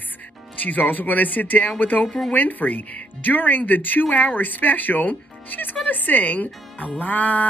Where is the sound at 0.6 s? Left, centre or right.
Left.